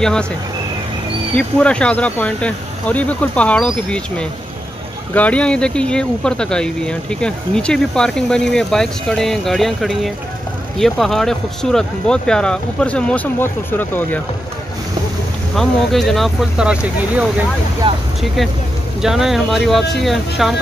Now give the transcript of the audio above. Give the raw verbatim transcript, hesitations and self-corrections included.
यहाँ से ये पूरा शाहदरा पॉइंट है और ये बिल्कुल पहाड़ों के बीच में है। गाड़ियाँ ये देखिए ये ऊपर तक आई हुई हैं, ठीक है। नीचे भी पार्किंग बनी हुई है, बाइक्स खड़े हैं, गाड़ियाँ खड़ी हैं। ये पहाड़ है खूबसूरत, बहुत प्यारा, ऊपर से मौसम बहुत खूबसूरत हो गया। हम हो गए जनाब फुल तरह से गीले हो गए, ठीक है। जाना है, हमारी वापसी है शाम का।